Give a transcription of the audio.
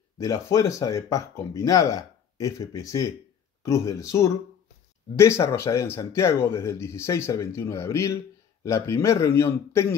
De la Fuerza de Paz Combinada, FPC Cruz del Sur, desarrollará en Santiago desde el 16 al 21 de abril la primera reunión técnica.